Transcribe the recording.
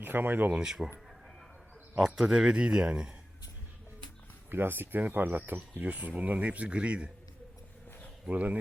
Yıkamayla olan iş bu. Atla deve değil yani. Plastiklerini parlattım. Biliyorsunuz bunların hepsi griydi. Buraların.